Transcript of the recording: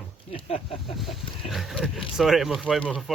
Sorry, I'm a.